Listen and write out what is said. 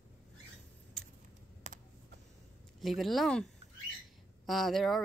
Leave it alone. They're already.